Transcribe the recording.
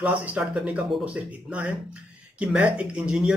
Class start करने का मोटो सिर्फ इतना है कि मैं एक इंजीनियर।